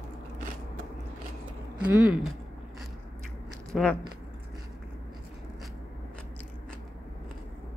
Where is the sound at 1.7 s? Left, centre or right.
Centre.